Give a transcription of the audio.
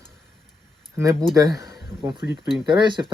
Не буде конфлікту інтересів.